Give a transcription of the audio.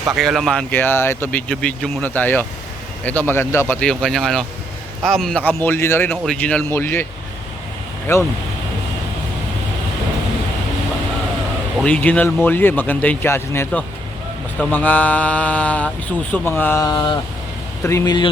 Pakialaman, kaya ito video-video muna tayo. Ito maganda pati yung kanyang ano. Nakamolye na rin, ang original molye. Ayun. Original molye, maganda yung chassis nito. Basta mga Isuzu, mga 3 million.